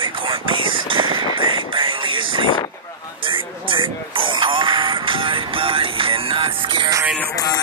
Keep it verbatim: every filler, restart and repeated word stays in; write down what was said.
Going beast. Bang, bang, leave you sleep. Tick, tick, boom. Hard body, body, and not scaring nobody.